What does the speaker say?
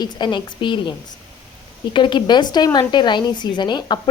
It's an experience. ఇక్కడికి best time అంటే rainy సీజనే. అప్పుడు.